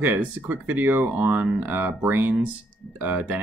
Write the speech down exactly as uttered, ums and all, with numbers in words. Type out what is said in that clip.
Okay, this is a quick video on uh, Braiins uh, dynamic.